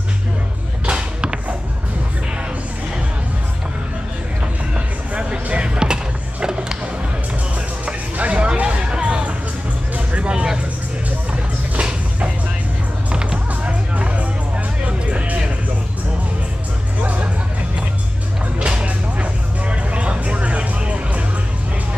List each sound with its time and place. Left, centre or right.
0.8 s a sound: right
4.7 s a sound: right
7.8 s music: right
9.9 s vehicle: right
13.1 s music: right
13.9 s music: right
19.7 s vehicle: right